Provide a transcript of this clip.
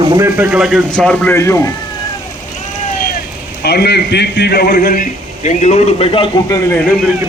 முன்னேற்ற கழகத்தின் சார்பிலேயும் அண்ணன் டிடிவி அவர்கள் எங்களோடு மெகா கூட்டணியில் இணைந்திருக்கின்ற.